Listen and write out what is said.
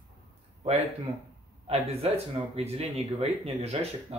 Поэтому обязательно в определении говорить не лежащих на